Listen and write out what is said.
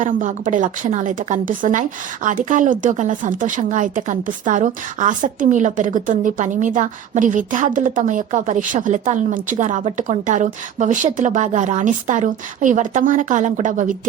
బాగుపడే లక్షణాలు అయితే కనిపిస్తున్నాయి. అధికారుల ఉద్యోగంలో సంతోషంగా అయితే కనిపిస్తారు. ఆసక్తి మీలో పెరుగుతుంది పని మీద. మరి విద్యార్థులు తమ యొక్క పరీక్ష ఫలితాలను మంచిగా రాబట్టుకుంటారు. భవిష్యత్తులో బాగా రాణిస్తారు. ఈ వర్తమాన కాలం కూడా.